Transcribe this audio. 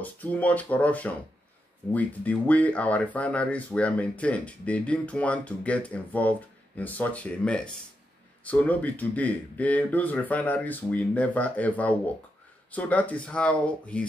Too much corruption with the way our refineries were maintained. They didn't want to get involved in such a mess. So no be today, those refineries will never ever work. So that is how he